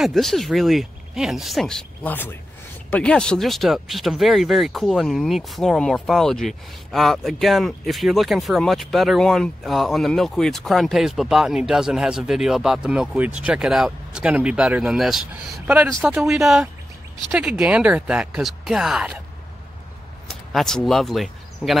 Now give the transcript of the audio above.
This is really, man, this thing's lovely. But yeah, so just a very, very cool and unique floral morphology. Again, if you're looking for a much better one on the milkweeds, Crime Pays But Botany Doesn't has a video about the milkweeds. Check it out. It's going to be better than this. But I just thought that we'd just take a gander at that, because God, that's lovely. I'm gonna